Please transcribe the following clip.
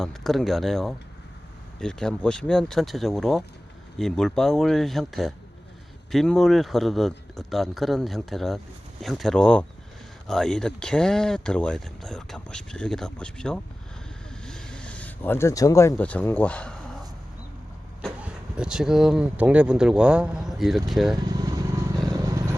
그런 게 아니에요. 이렇게 한번 보시면 전체적으로 이 물방울 형태, 빗물 흐르던 어떠한 그런 형태로 이렇게 들어와야 됩니다. 이렇게 한번 보십시오. 여기다 보십시오. 완전 정과입니다. 정과. 지금 동네 분들과 이렇게.